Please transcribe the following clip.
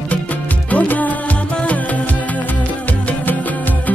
Oh mama.